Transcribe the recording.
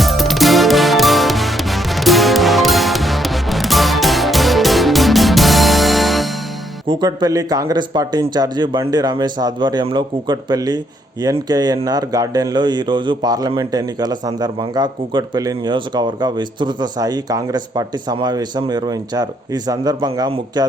Kukatpally Congress party incharge బండి రమేష్ ఆధ్వర్యంలో కూకట్పల్లి ఎన్కేఎన్ఆర్ గార్డెన్లో ఈరోజు పార్లమెంట్ ఎన్నికల సందర్భంగా కూకట్పల్లి నియోజకవర్గ విస్తృత స్థాయి కాంగ్రెస్ పార్టీ సమావేశం నిర్వహించారు. ఈ సందర్భంగా ముఖ్య